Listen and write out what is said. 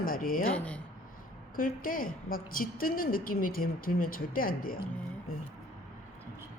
말이에요. 네네. 그럴 때 막 짓뜯는 느낌이 들면 절대 안 돼요. 네. 네.